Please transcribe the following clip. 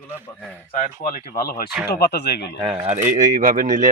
হ্যাঁ। চায়ের কোয়ালিটি ভালো হয়, ছোট পাতা যেগুলো। হ্যাঁ, আর এইভাবে নিলে।